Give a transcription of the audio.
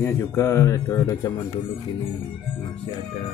Ini juga edo-edo zaman dulu gini masih ada.